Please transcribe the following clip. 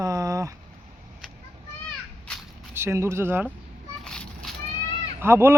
शेंदूरचं झाड. हा, बोला.